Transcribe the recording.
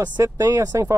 Você tem essa informação.